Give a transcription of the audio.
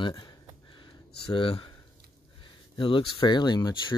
So it looks fairly mature.